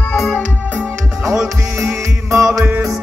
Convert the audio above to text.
La última vez.